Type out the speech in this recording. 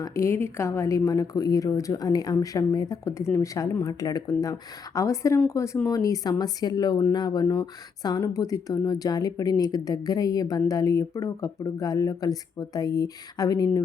ఏది కావాలి మనకు ఈరోజు అనే అంశం మీద కొద్ది నిమిషాలు మాట్లాడుకుందాం. అవసరం కోసమో, నీ సమస్యల్లో ఉన్నావనో, సానుభూతితోనో జాలిపడి నీకు దగ్గరయ్యే బంధాలు ఎప్పుడో ఒకప్పుడు గాలిలో కలిసిపోతాయి. అవి నిన్ను.